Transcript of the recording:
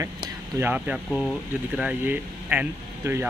तो यहाँ पे आपको जो दिख रहा है ये N, तो यहाँ।